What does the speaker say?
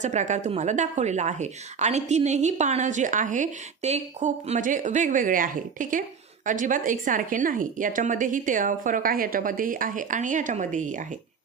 प्रकार तुम्हाला दाखवलेला आहे आणि तीनही पानं जे आहे ते खूप म्हणजे वेगवेगळे आहे. ठीक आहे, अजिबात एकसारखे नाही. याच्यामध्येही ते फरक आहे, याच्यामध्येही आहे आणि याच्यामध्येही आहे.